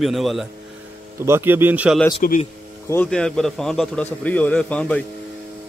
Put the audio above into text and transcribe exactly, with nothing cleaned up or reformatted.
भी होने वाला है। तो बाकी अभी इंशाल्लाह इसको भी खोलते हैं एक बार। इरफान भाई थोड़ा सा फ्री हो रहे हैं, इरफान भाई।